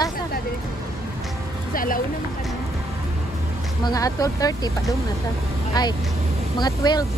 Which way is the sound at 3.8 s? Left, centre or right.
Centre.